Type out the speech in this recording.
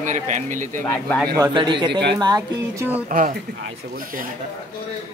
मेरे फैन मिले थे. भाग भाग भोसड़ी के, तेरी माँ की चूत. हाँ, ऐसे बोलते हैं ना.